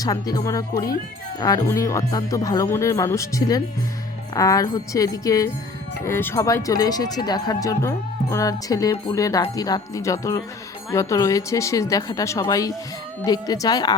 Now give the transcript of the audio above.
শান্তি কামনা করি। আর উনি অত্যন্ত ভালো মনের মানুষ ছিলেন। আর হচ্ছে এদিকে সবাই চলে এসেছে দেখার জন্য। ওনার ছেলে পুলে নাতি নাতনি যত যত রয়েছে শেষ দেখাটা সবাই দেখতে চায়।